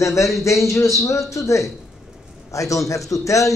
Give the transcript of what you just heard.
A very dangerous world today. I don't have to tell